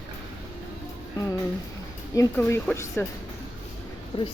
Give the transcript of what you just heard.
Інколи і хочеться.